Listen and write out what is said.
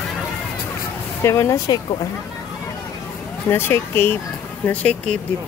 Pero na siya kuan. Na siya cave. Na siya cave dito.